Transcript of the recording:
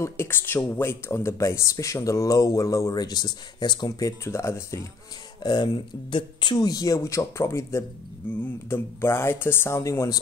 Extra weight on the bass, especially on the lower registers as compared to the other three. The two here, which are probably the brighter sounding ones,